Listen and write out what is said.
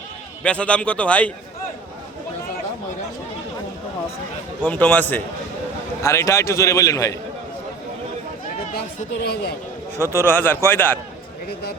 বেচা দাম কত ভাই? কম টম আছে। আর এটা একটু জোরে বললেন ভাই। এটার দাম 17,000। 17,000। কয় দাঁত? এটার দাম।